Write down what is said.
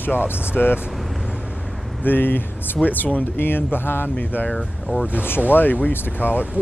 Shops and stuff. The Switzerland Inn behind me there, or the chalet we used to call it.